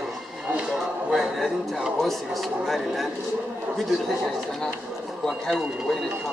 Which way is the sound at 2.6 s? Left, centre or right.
Centre.